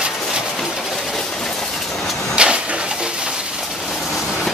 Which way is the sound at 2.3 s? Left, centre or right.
Right.